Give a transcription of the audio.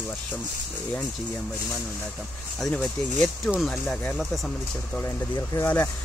വർഷം ഏൺ ചെയ്യാൻ, വരുമാനം ഉണ്ടാക്കാം. അതിന് പറ്റിയ ഏറ്റവും നല്ല, കേരളത്തെ സംബന്ധിച്ചിടത്തോളം എന്റെ ദീർഘകാല